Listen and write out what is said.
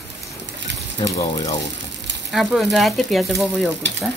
Ebo yogurtu. A bo ate piyajo bobo yogurt.